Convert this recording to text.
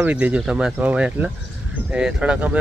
વાવી દેજો તમારે વવાય એટલે. એ થોડાક અમે.